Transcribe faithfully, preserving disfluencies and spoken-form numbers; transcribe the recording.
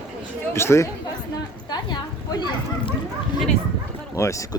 Пішли? Таня, поліз. Ось.